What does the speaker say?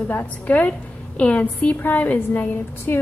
That's good. And c prime is negative 2.